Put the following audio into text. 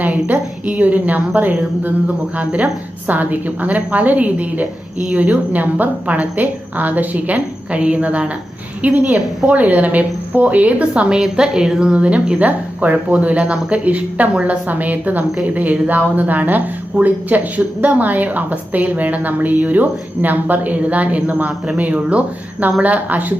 ആയിട്ട് ഈ ഒരു നമ്പർ എഴുതുന്നത് മുഖാന്തരം സാധിക്കും. അങ്ങനെ പല രീതിയിൽ ഈ ഒരു നമ്പർ പണത്തെ ആകർഷിക്കാൻ കഴിയുന്നതാണ്. ഇതിനി എപ്പോൾ എഴുതണം, ഏത് സമയത്ത് എഴുതുന്നതിനും ഇത് കുഴപ്പമൊന്നുമില്ല. നമുക്ക് ഇഷ്ടമുള്ള സമയത്ത് നമുക്ക് ഇത് എഴുതാവുന്നതാണ്. കുളിച്ച ശുദ്ധമായ അവസ്ഥയിൽ വേണം നമ്മൾ ഈ ഒരു നമ്പർ എഴുതാൻ എന്ന് മാത്രമേ ഉള്ളൂ. നമ്മൾ അശുദ്ധ